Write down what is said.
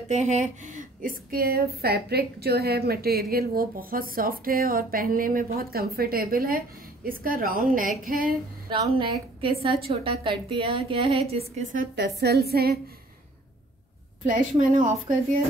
हैं। इसके फैब्रिक जो है मटेरियल वो बहुत सॉफ्ट है और पहनने में बहुत कंफर्टेबल है। इसका राउंड नेक है, राउंड नेक के साथ छोटा कट दिया गया है जिसके साथ टसल्स हैं। फ्लैश मैंने ऑफ कर दिया।